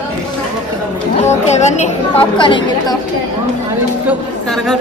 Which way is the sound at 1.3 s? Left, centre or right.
Centre.